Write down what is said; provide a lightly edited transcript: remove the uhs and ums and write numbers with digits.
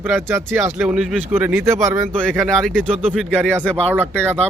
Price চাচ্ছি, আসলে 19-20 করে নিতে পারবেন। তো এখানে আরেকটি 14 ফিট গাড়ি আছে, 12 লাখ টাকা দাম।